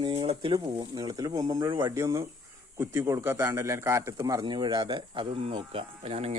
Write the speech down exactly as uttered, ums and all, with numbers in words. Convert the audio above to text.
നീളത്തിൽ പോവും. നീളത്തിൽ പോകുമ്പോൾ നമ്മളൊരു വടിയൊന്ന് കുത്തി കൊടുക്കുക, താണ്ടല്ല കാറ്റത്ത് മറിഞ്ഞു വീഴാതെ അതൊന്ന് നോക്കുക. അപ്പം ഞാനിങ്ങനെ.